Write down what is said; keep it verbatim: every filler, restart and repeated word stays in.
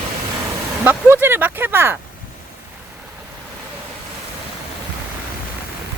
막 포즈를 막 해봐.